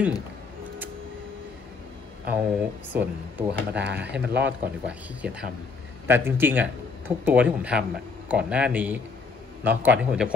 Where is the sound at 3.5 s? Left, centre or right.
Right.